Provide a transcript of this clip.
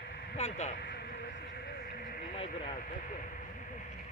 Canta! Nu mai vrea, așa că.